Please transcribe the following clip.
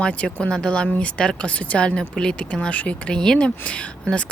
Яку надала міністерка соціальної політики нашої країни. Вона